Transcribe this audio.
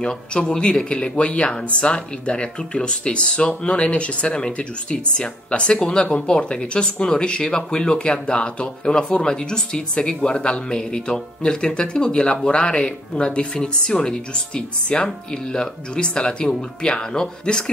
Ciò vuol dire che l'eguaglianza, il dare a tutti lo stesso, non è necessariamente giustizia. La seconda comporta che ciascuno riceva quello che ha dato, è una forma di giustizia che guarda al merito. Nel tentativo di elaborare una definizione di giustizia, il giurista latino Ulpiano descrisse